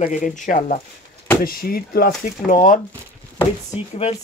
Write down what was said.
लगेगा इंशाल्लाह। Rashid classic lawn with sequence.